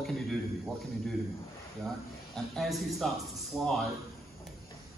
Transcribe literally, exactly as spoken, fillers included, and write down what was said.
Can he do to me? What can he do to me? You know? And as he starts to slide,